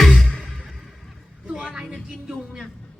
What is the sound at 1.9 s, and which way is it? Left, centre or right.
Music, centre.